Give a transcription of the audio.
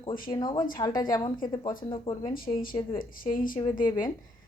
কষিয়ে নেবো। ঝালটা যেমন খেতে পছন্দ করবেন সেই হিসেবে দেবেন।